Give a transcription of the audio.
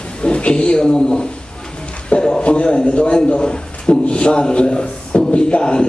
Che io non ho. Però ovviamente dovendo far pubblicare.